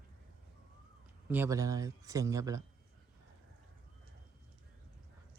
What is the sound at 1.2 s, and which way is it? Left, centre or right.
Speech, centre.